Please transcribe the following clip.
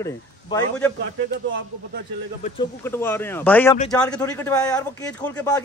भाई मुझे काटेगा तो आपको पता चलेगा, बच्चों को कटवा रहे हैं आप। भाई हमने जान के थोड़ी कटवाया यार, वो केज खोल के भाग।